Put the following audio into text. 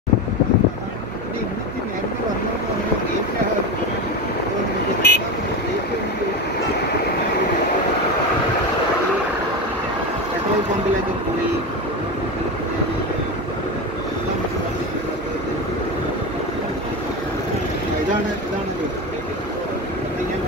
പിന്നെ ഇന്നത്തെ നേരത്തെ വരണമെന്ന് പറഞ്ഞാൽ ഗേറ്റ് രണ്ടാമത്തെ ഗേറ്റ് പെട്രോൾ പമ്പിലൊക്കെ പോയി. പെട്രോൾ പമ്പിൽ ഇതാണ് ഗേറ്റ്. ഞാൻ.